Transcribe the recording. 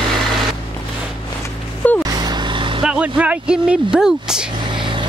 Ooh, that went right in me boot.